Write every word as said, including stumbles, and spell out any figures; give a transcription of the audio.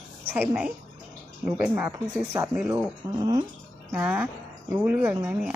ใช่ไหม หนูเป็นหมาผู้ซื่อสัตย์ไหมลูกอืมนะ รู้เรื่องนะเนี่ย